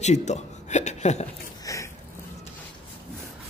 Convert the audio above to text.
Chito.